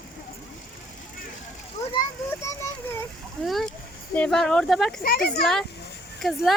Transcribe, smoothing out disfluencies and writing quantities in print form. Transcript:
Buradan nerede? Hı? Ne var orada bak kızlar. Kızlar.